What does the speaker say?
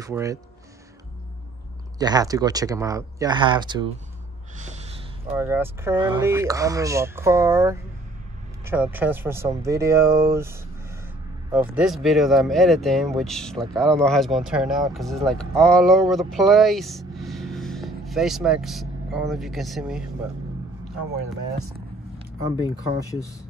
For it. You have to go check him out. You have to. Alright guys, currently I'm in my car trying to transfer some videos of this video that I'm editing, which like I don't know how it's gonna turn out because it's like all over the place. Face mask, I don't know if you can see me, but I'm wearing a mask. I'm being cautious.